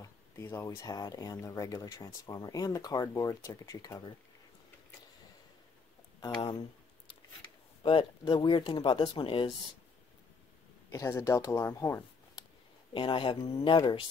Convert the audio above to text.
These always had, and the regular Transformer, and the cardboard circuitry cover. But the weird thing about this one is it has a Deltalarm horn. And I have never